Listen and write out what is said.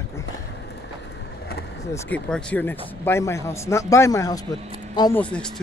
So the skate park's here next by my house. Not by my house, but almost next to.